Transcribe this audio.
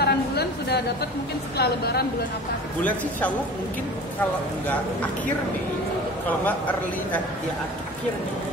Bulan sudah dapat mungkin setelah Lebaran bulan apa? Bulan sih insya Allah mungkin kalau nggak akhir Mei, kalau nggak early, ya akhir Mei.